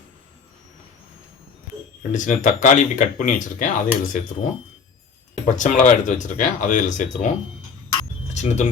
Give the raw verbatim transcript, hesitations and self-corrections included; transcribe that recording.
ரெண்டு சின்ன தக்காளி இப்படி கட் பண்ணி வச்சுருக்கேன், அதை இதில் சேர்த்துருவோம். பச்சை மிளகாய் எடுத்து வச்சுருக்கேன், அதை இதில் சேர்த்துருவோம். சின்ன துண்டு.